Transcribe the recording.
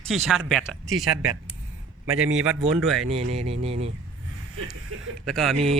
ที่ชาร์จแบตอะที่ชาร์จแบต มันจะมีวัดโวลต์ด้วยนี่นี่นี่นี่นี่ แล้วก็มี